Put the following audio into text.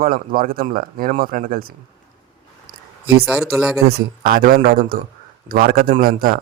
ద్వారకా తిరుమల నేను మా ఫ్రెండ్ కలిసి. ఈసారి తొలి ఏకాదశి ఆదివారం రావడంతో ద్వారకా తిరుమల అంతా.